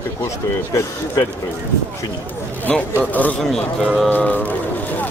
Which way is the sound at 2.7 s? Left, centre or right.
Centre.